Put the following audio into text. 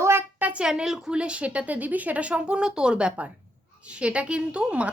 একটা চ্যানেল খুলে সেটাতে দিবি, সেটা সম্পূর্ণ তোর ব্যাপার, সেটা কিন্তু।